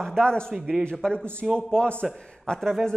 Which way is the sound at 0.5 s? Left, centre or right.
Centre.